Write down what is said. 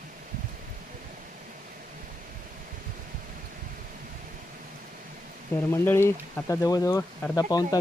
तर मंडळी, आता जवळजवळ अर्धा पाऊण तास.